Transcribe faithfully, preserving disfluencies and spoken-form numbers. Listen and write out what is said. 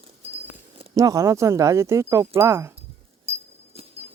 Nó khó nó chân đã thì tới trâu pla.